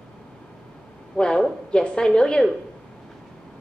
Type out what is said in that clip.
Well, yes, I know you.